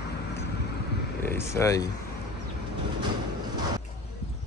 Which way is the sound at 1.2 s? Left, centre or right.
Centre.